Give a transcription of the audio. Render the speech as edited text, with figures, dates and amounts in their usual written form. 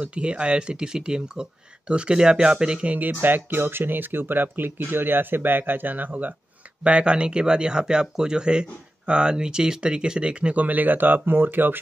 होती है IRCTC team को। तो उसके लिए आप यहाँ पे देखेंगे बैक की ऑप्शन है, इसके ऊपर आप क्लिक कीजिए और यहाँ से बैक आ जाना होगा। बैक आने के बाद यहाँ पे आपको जो है नीचे इस तरीके से देखने को मिलेगा, तो आप मोर के ऑप्शन।